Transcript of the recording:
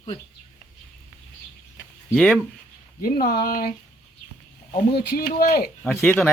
ยิ้ม ยิ้มหน่อย เอามือชี้ด้วย เอาชี้ตรงไหน